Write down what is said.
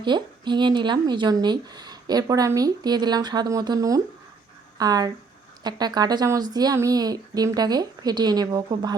ভেঙে নিলাম এই জন্যেই। এরপর আমি দিয়ে দিলাম স্বাদ মতো নুন, আর একটা কাঁটা চামচ দিয়ে আমি ডিমটাকে ফেটিয়ে নেব খুব ভালো।